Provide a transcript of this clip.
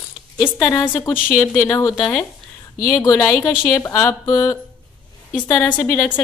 इस तरह से कुछ शेप देना होता है। ये गोलाई का शेप आप इस तरह से भी रख सकते।